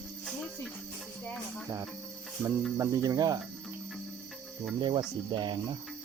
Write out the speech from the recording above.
นี่สีแดงเหรอคะ ครับ มันจริงๆมันก็ ผมเรียกว่าสีแดงเนาะ